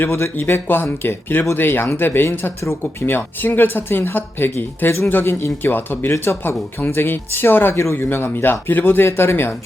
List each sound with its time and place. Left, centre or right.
0.0 s speech: left